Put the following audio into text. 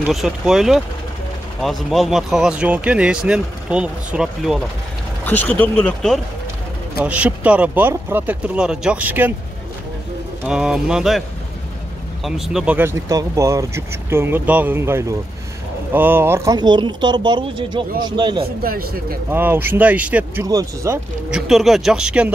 Көрсөтүп коелу. Азыр маалымат кагазы жок экен, ээсинен толук сурап билип алам. Кышкы дөңгөлөктөр, шыптары бар, протекторлору жакшы экен. Мынандай там үстүндө багажник дагы бар, жүк жүктөгөнгө дагы ыңгайлуу. Аркаңкы орундуктары барбы же жокпу, ушундай эле? Ушундай иштетет. Ушундай иштеп жүргөнсүз, а? Жүктөргө жакшы экен.